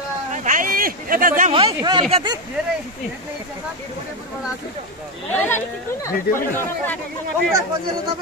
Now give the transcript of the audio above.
भाइ यता जाऊँ है अलिकति।